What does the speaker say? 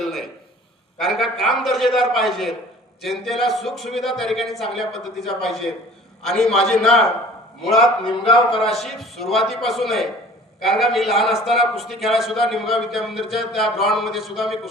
नाही, कारण का काम दर्जेदार पाहिजे, जनतेला सुख सुविधा त्या ठिकाणी चांगल्या पद्धतीच्या पाहिजेत. आणि माझी नाळ मुळात निमगावकराशी सुरुवातीपासून आहे, कारण का मी लहान असताना कुस्ती खेळायला सुद्धा निमगाव विद्या मंदिरच्या त्या ग्राउंडमध्ये सुद्धा मी.